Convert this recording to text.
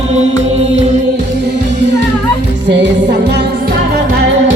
세상 만사가.